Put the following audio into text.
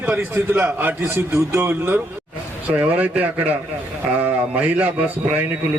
పరిస్థితుల ఆర్టీసీ ఉద్యోగులు ఉన్నారు. సో ఎవరైతే అక్కడ మహిళా బస్ ప్రయాణికులు.